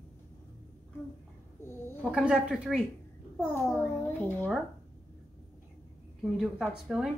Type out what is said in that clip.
What comes after 3? 4. 4. Can you do it without spilling?